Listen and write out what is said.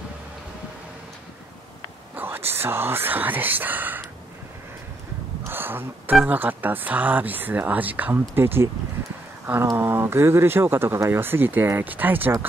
ごちそうさまでした。ほんとうまかった。サービス、味完璧。Google 評価とかが良すぎて、期待値は